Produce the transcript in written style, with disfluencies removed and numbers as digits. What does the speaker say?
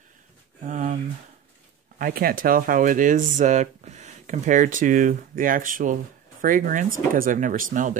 I can't tell how it is compared to the actual fragrance because I've never smelled it.